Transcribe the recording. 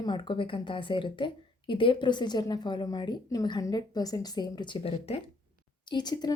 ಮಾಡ್ಕೋಬೇಕಂತ ಆಸೆ ಇರುತ್ತೆ. ಇದೇ ಪ್ರೊಸೀಜರ್ನ ಫಾಲೋ ಮಾಡಿ, ನಿಮಗೆ 100% ಸೇಮ್ ರುಚಿ ಬರುತ್ತೆ. ಈ ಚಿತ್ರಾನ್ನ.